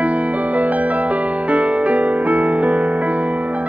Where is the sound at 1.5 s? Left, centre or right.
Right.